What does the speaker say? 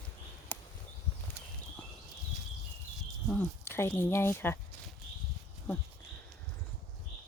ไข่นี่ใหญ่ค่ะ